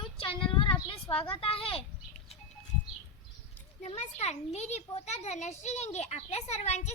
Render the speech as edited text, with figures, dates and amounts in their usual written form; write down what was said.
News चॅनलवर आपले स्वागत आहे. नमस्कार, मी रिपोर्टर धनश्री गेंगे आपल्या सर्वांचे.